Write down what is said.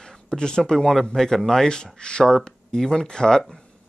But you simply want to make a nice, sharp, even cut.